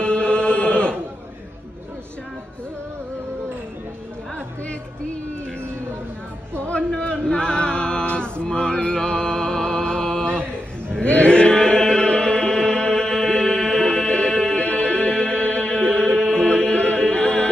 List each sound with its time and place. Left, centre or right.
0.0 s chant: left
6.7 s male singing: left
11.1 s chant: left
14.7 s music: left; by 16.4 s centre
16.4 s music: left